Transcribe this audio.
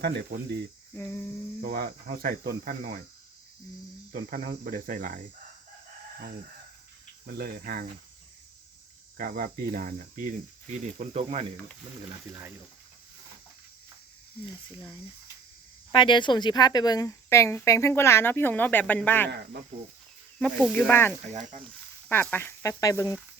ท่านได้ผลดี อืม เพราะว่าเฮาใส่ต้นพันธุ์น้อย อืม ต้นพันธุ์เฮาบ่ได้ใส่หลายเฮามันเลยห่างกะว่าปีหน้าน่ะปีนี้ฝนตกมานี่มันก็น่าสิหลายอยู่ดอก น่าสิหลายนะไปเดี๋ยวสมสิพาไปเบิงแปลงแพงโกลาเนาะพี่หงเนาะแบบบ้าน มาปลูก ๆมาปลูกอยู่บ้าน ขยายพันธุ์ ป่ะไปเบิง